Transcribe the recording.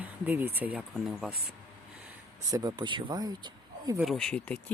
Дивіться, як вони у вас себе почувають, і вирощуйте ті.